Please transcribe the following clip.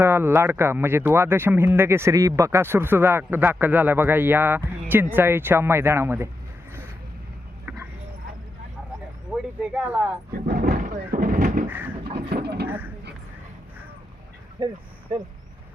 लाडका म्हणजे द्वादशम हिंद केसरी बकासूर सुद्धा दाखल झाला बघा या चिंचाळीच्या मैदानामध्ये.